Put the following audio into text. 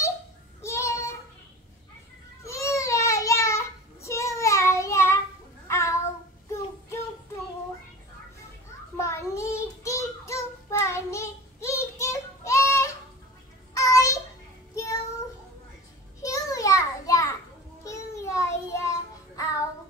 U, U, yeah, U, yeah, O, do, do, do. Money, do, do, money, do, do, I, U, U, yeah, yeah, U, yeah, yeah, O.